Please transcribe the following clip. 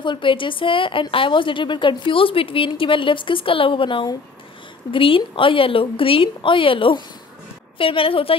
Full pages हैं and I was little bit confuse between कि मैं लिप्स किस कलर को बनाऊँ, ग्रीन और येलो, ग्रीन और येलो। फिर मैंने सोचा।